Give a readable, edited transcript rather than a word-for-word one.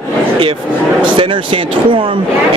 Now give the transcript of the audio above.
If Senator Santorum